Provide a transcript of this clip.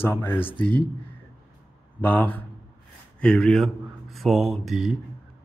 Up as the bath area for the